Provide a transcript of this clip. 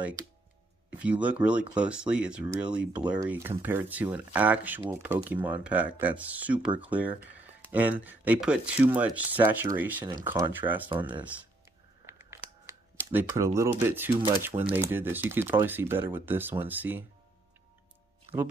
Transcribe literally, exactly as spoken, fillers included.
Like, if you look really closely, it's really blurry compared to an actual Pokemon pack that's super clear. And they put too much saturation and contrast on this. They put a little bit too much when they did this. You could probably see better with this one, see? A little